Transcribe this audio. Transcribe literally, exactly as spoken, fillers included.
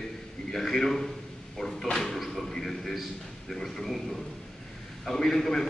Y viajero por todos los continentes de nuestro mundo. Hago bien en comenzar.